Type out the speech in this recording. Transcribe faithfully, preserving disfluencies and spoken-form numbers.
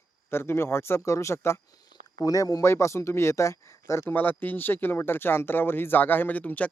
तर तुम्ही व्हॉट्सअप करू शकता. पुणे मुंबईपासून तुम्ही येताय तर तुम्हाला तीनशे किलोमीटरच्या अंतरावर ही जागा आहे, म्हणजे तुमच्या.